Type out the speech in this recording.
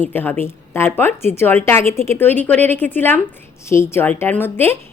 নিতে হবে। তারপর যে জলটা আগে থেকে তৈরি করে রেখেছিলাম সেই জলটার মধ্যে